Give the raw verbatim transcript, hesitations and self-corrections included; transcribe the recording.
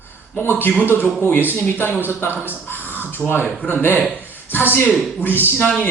뭔가 기분도 좋고 예수님이 이 땅에 오셨다 하면서 막 좋아해요. 그런데 사실 우리 신앙이